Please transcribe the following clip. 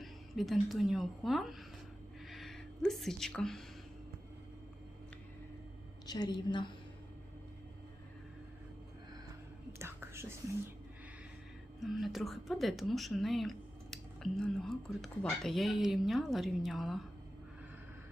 Від Антоніо Хуан. Лисичка. Чарівна. Так, щось мені на мене трохи падає, тому що в неї одна нога короткувата. Я її рівняла, рівняла.